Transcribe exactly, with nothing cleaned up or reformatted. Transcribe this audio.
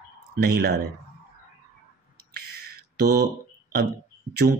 नहीं ला रहे। तो अब चूँकि।